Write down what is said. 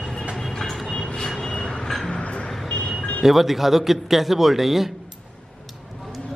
एक बार दिखा दो कि कैसे बोल्ट हैं ये।